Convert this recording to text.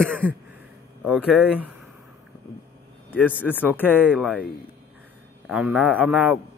Okay? It's okay. Like, I'm not.